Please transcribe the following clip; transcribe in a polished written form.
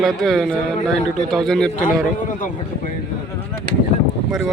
అయితే 92,000 చెప్తున్నారు. మరి.